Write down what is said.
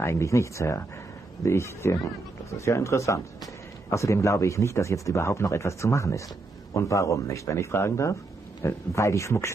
Eigentlich nicht, Sir. Das ist ja interessant. Außerdem glaube ich nicht, dass jetzt überhaupt noch etwas zu machen ist. Und warum nicht, wenn ich fragen darf? Weil die Schmuck.